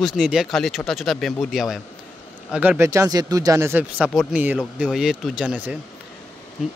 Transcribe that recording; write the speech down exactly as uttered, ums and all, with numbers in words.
कुछ नहीं दिया, खाली छोटा छोटा बेम्बू दिया हुआ है। अगर बेचांस ये टूट जाने से सपोर्ट नहीं है लोग, देखो ये टूट जाने से।